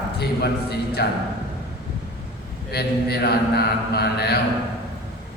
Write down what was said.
ที่วัดศรีจันทร์ เป็นเวลานานมาแล้ว